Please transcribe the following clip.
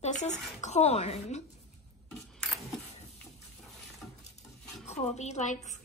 This is corn. Colby likes